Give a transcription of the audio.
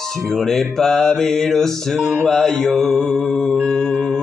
Sur les pavés de ce royaume.